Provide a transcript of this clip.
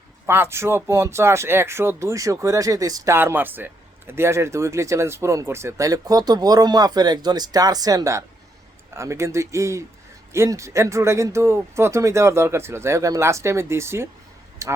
550, 100, 200 করে সে স্টার মারছে, দিয়া সে উইকলি চ্যালেঞ্জ পূরণ করছে। তাইলে কত বড় মাপের একজন স্টার সেন্ডার। আমি কিন্তু এই এন্ট্রোটা কিন্তু প্রথমেই দেওয়ার দরকার ছিল। যাই হোক, আমি লাস্ট টাইমে দিয়েছি।